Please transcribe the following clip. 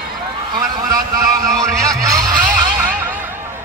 আমার दादा मोरिया।